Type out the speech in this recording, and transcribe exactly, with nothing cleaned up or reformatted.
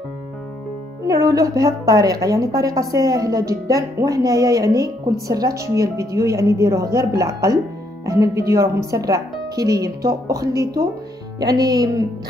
نرولوه بهذه الطريقة، يعني طريقه سهلة جدا. وهنايا يعني كنت سرعت شوية الفيديو، يعني ديروه غير بالعقل. هنا الفيديو راه مسرع كي لينتو وخليتو يعني.